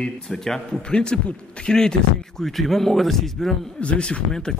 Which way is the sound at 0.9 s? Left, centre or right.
Left.